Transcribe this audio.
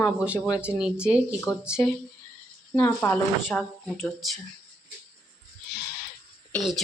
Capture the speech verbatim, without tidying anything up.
মা বসে পড়েছে নিচে, কি করছে না পালং শাক কুচোচ্ছে। এই।